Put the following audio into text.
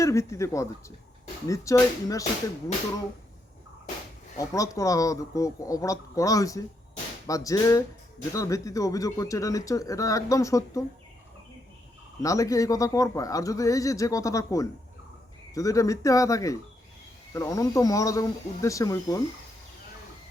ভিত্তিতে কওয়া দিচ্ছে? নিশ্চয় ইমার সাথে গুরুতর অপরাধ করা হয়েছে, বা যেটার ভিত্তিতে অভিযোগ করছে এটা নিশ্চয় এটা একদম সত্য, নাহলে কি এই কথা কর পায়? আর যদি এই যে কথাটা কল যদি এটা মিথ্যে হয়ে থাকে, তাহলে অনন্ত মহারাজের উদ্দেশ্যে মুই কোন।